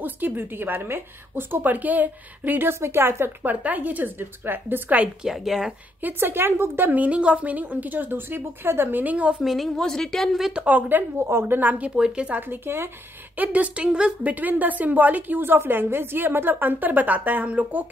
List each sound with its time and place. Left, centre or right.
0.0 s a woman's voice: right
2.7 s a woman's voice: right
3.4 s a woman's voice: right
5.2 s a woman's voice: centre
6.0 s a woman's voice: right
6.9 s a woman's voice: right
9.4 s a woman's voice: centre
9.8 s a woman's voice: centre
10.5 s a woman's voice: right
12.0 s a woman's voice: centre
12.4 s a woman's voice: right
13.4 s a woman's voice: right
14.3 s a woman's voice: right